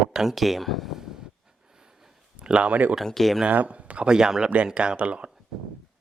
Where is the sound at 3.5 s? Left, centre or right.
Right.